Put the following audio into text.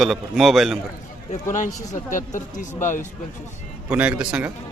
Solapur. Mobile number? 7977302225. पुन्हा एकदा सांगा.